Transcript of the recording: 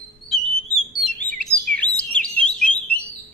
(no speech)